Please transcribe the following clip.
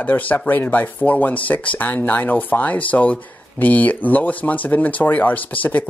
They're separated by 416 and 905. So the lowest months of inventory are specifically